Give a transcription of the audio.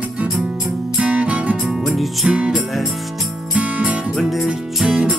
One day to the left, one day to the